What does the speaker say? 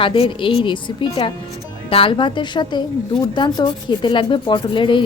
তাদের এই রেসিপিটা ডাল ভাতের সাথে দুর্দান্ত খেতে লাগবে পটলের এই।